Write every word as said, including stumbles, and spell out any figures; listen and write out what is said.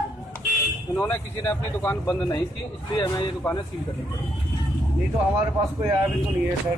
इन्होंने किसी ने अपनी दुकान बंद नहीं की, इसलिए हमें ये दुकानें सील करनी पड़ी। नहीं तो हमारे पास कोई आया भी तो नहीं है सर।